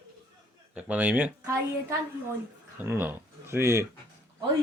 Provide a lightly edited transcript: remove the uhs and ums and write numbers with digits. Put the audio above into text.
Jak ma na imię? Kajetan i Oliwka. No, czyli.